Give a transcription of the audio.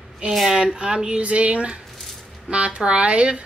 And I'm using my Thrive.